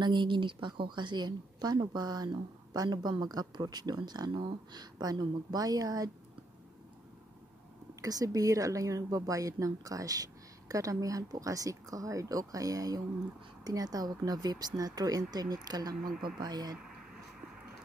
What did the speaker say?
Nanginginig pa ako kasi ano, paano ba mag-approach doon sa ano, paano magbayad. Kasi bihira lang yung nagbabayad ng cash. Karamihan po kasi card o kaya yung tinatawag na Vips na through internet ka lang magbabayad.